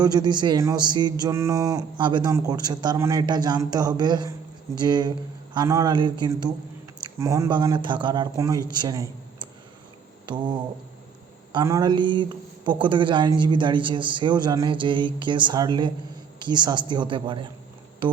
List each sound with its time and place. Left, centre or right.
0.0 s speech: centre